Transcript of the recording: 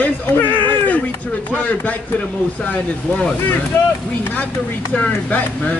It's only right that we to return back to the Most High and His laws, man. We have to return back, man.